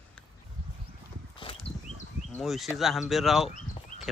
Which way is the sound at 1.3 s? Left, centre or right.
Centre.